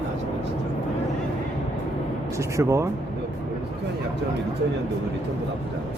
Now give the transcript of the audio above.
아쉬워 진짜. 77번. 근데 원래 석현이 약점이 리턴이었는데 오늘 리턴도 나쁘지 않아.